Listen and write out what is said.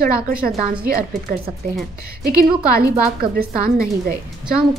चढ़ाकर श्रद्धांजलि अर्पित कर सकते हैं, लेकिन वो कालीबाग कब्रिस्तान नहीं गए, जहां।